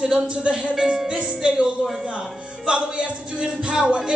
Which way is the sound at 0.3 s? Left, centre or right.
Right.